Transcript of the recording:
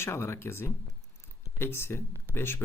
Alarak yazayım. Eksi 5.